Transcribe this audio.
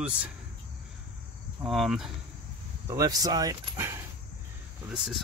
On the left side. So this is